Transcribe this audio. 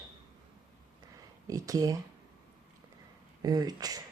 2, 3.